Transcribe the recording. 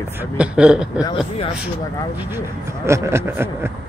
I mean, if that was me, I feel like I would be doing it. I don't understand.